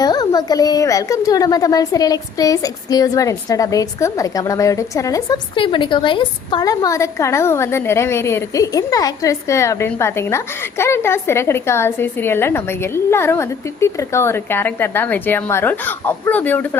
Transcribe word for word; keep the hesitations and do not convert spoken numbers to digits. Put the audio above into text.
மக்களே, welcome to நம்ம Tamil serial express. Exclusive and instant அப்டேட்ஸ்க்கு மறக்காம நம்ம யூடியூப் சேனலை சப்ஸ்கிரைப் பண்ணிக்கோங்க. எஸ், பல மாத கனவு வந்து நிறைவேறி இருக்கு. எந்த ஆக்ட்ரஸ்க்கு அப்படின்னு பார்த்தீங்கன்னா, கரண்டாக சிறகடிக்க ஆசை சீரியலில் நம்ம எல்லாரும் வந்து திட்டிட்டு இருக்க ஒரு கேரக்டர் தான் விஜயம்மா ரோல். அவ்வளோ பியூட்டிஃபுல்.